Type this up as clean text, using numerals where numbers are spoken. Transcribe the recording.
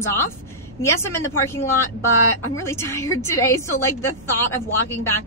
Off. Yes, I'm in the parking lot, but I'm really tired today. So like the thought of walking back